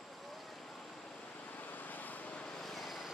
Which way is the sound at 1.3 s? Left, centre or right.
Left.